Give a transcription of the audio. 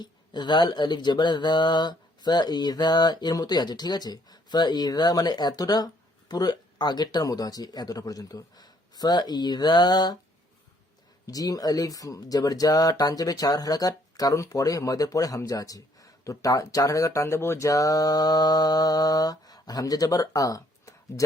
জাল আলিফ জবর যা, ফা ইযা এর মতোই আছে, ঠিক আছে। ফা ইযা মানে এতটা পুরো আগেরটার মতো আছে এতটা পর্যন্ত। ফা ইযা জিম আলিফ জবর যা, টান যাবে চার হারাকাত, কারণ পরে মাদের পরে হামজা আছে, তো চার হারাকাত টান দেবো যা, আর হামজা জবর আ।